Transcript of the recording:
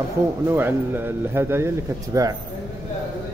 نعرفوا نوع الهدايا اللي كتباع.